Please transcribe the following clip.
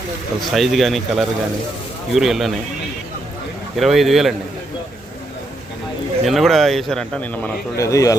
అసలు సైజు కానీ కలర్ కానీ ప్యూర్ ఎల్లోనే. 25,000 అండి. నిన్న కూడా వేసారంట, నిన్న మనం చూడలేదు. ఇవాళ.